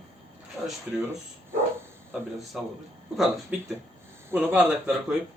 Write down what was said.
Karıştırıyoruz. Tabi biraz salladık. Bu kadar. Bitti. Bunu bardaklara koyup